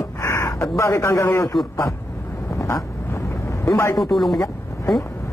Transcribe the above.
At bakit hanggang ngayon suit pa? Ha? Yung ba itutulong niya? Sa'yo?